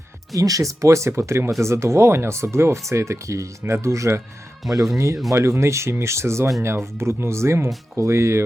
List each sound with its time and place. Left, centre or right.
0.3 s speech: right
4.6 s speech: centre
5.3 s speech: right